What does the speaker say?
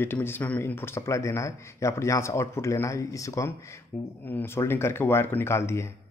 में जिसमें हमें इनपुट सप्लाई देना है या फिर यहाँ से आउटपुट लेना है, इसको हम सोल्डिंग करके वायर को निकाल दिए हैं।